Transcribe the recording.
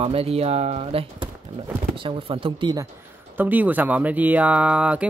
Phẩm này thì đây, sang cái phần thông tin này. Thông tin của sản phẩm này thì cái.